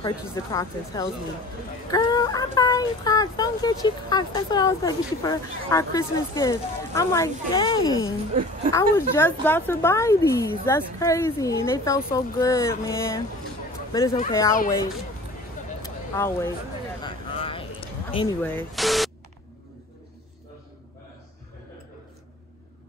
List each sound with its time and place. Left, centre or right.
0.0 s speech: centre
15.8 s a sound: centre
18.4 s speech: centre